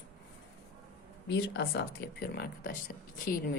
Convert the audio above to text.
Bir azalt yapıyorum arkadaşlar. 2 ilmeği.